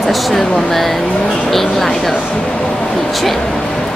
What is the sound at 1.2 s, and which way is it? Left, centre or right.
Speech, centre.